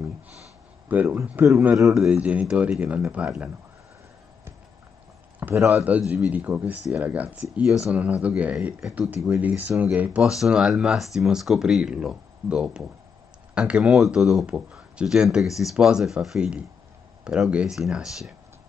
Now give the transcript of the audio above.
Per un errore dei genitori che non ne parlano. Però ad oggi vi dico che sì, ragazzi, io sono nato gay e tutti quelli che sono gay possono al massimo scoprirlo dopo, anche molto dopo. C'è gente che si sposa e fa figli, però gay si nasce.